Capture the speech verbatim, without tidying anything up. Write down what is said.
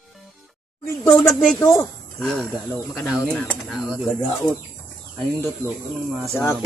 Dito dito. Ayaw, dalaw. Makadaot na, makadaot. Kadaot. Anindot lo, anong mga Sa.